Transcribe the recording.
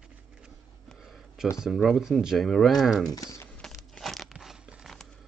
Justin Robinson, Jamie Morant.